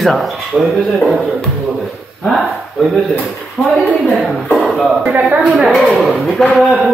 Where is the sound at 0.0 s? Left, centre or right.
Centre.